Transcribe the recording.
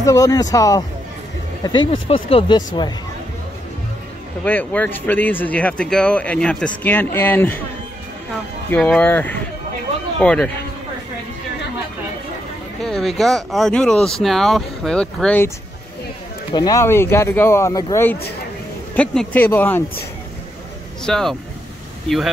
The Wilderness Hall. I think we're supposed to go this way. The way it works for these is you have to go and you have to scan in your order. Okay, we got our noodles now. They look great. But now we got to go on the great picnic table hunt. So, you have